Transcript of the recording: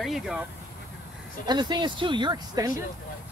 There you go. And the thing is, too, you're extended.